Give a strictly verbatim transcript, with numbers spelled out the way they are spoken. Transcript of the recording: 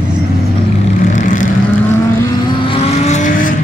(no speech)